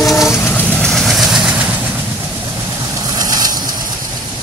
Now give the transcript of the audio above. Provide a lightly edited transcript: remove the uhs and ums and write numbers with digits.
(no speech)